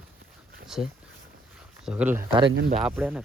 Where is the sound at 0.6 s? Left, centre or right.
Centre.